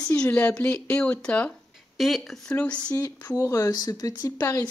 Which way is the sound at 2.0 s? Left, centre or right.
Centre.